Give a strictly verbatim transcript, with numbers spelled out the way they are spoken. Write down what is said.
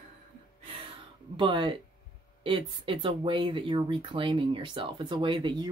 But it's, it's a way that you're reclaiming yourself. It's a way that you